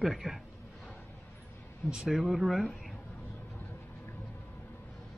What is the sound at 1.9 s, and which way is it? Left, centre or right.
Speech, centre.